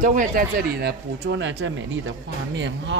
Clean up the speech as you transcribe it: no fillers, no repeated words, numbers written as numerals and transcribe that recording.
都会在这里呢捕捉呢这美丽的画面哈。